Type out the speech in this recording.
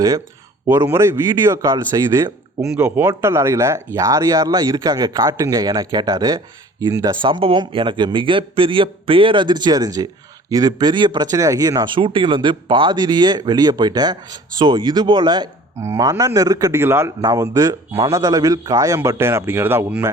ஒரு முறை video call செய்து உங்கள் ஹோட்டல் அறையில் யார் யாரெல்லாம் இருக்காங்க காட்டுங்க என கேட்டார். இந்த சம்பவம் எனக்கு மிகப்பெரிய பேரதிர்ச்சியாக இருந்துச்சு. இது பெரிய பிரச்சனையாகி நான் ஷூட்டிங்லேருந்து பாதியிலேயே வெளியே போயிட்டேன். ஸோ இதுபோல் மன நெருக்கடிகளால் நான் வந்து மனதளவில் காயம்பட்டேன் அப்படிங்கிறதா உண்மை.